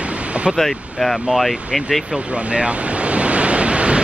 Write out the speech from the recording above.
I put my ND filter on now.